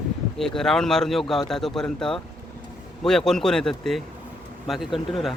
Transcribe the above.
एक राऊंड मारून योग गावता, तोपर्यंत बघूया कोण कोण येतात ते. बाकी कंटिन्यू राहा.